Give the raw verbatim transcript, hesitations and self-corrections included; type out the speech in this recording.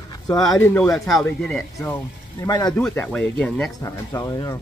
So I didn't know that's how they did it. So they might not do it that way again next time. So, you know.